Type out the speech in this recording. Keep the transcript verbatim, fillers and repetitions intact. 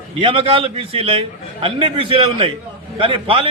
నియామకాలు బీసీలే, అన్ని బీసీలే ఉన్నాయి. కానీ పాలి.